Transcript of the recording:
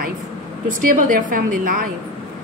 to stable their family life.